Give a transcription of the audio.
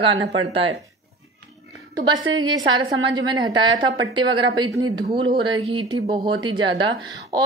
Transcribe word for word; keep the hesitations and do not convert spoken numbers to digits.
लगाना पड़ता है। तो बस ये सारा सामान जो मैंने हटाया था, पट्टे वगैरह पे इतनी धूल हो रही थी बहुत ही ज़्यादा। और।